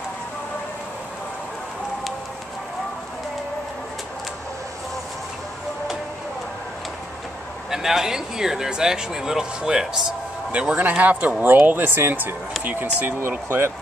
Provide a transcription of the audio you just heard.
And now in here, there's actually little clips that we're going to have to roll this into. If you can see the little clip.